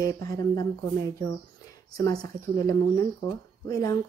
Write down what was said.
Pakiramdam ko medyo sumasakit yung lalamunan ko. Kailangan ko.